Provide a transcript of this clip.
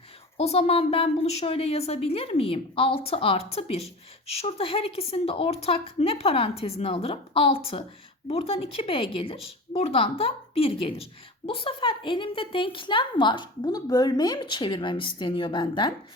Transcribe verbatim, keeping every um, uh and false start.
O zaman ben bunu şöyle yazabilir miyim? altı artı bir. Şurada her ikisini de ortak ne parantezine alırım? altı. Buradan iki b gelir. Buradan da bir gelir. Bu sefer elimde denklem var. Bunu bölmeye mi çevirmem isteniyor benden?